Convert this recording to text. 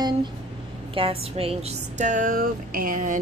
Gas range stove, and